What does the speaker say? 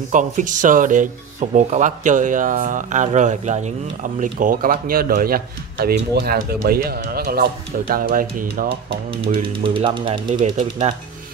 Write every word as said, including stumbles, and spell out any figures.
Con fixer để phục vụ các bác chơi uh, a rờ hoặc là những âm ly cổ, các bác nhớ đợi nha. Tại vì mua hàng từ Mỹ nó rất là lâu, từ trang eBay thì nó khoảng mười, mười lăm ngày mới về tới Việt Nam.